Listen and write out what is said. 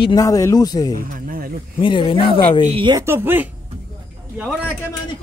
Nada de luces. Ajá, nada de luz. Mire, ve, nada, ve. ¿Y esto, pues? ¿Y ahora de qué me?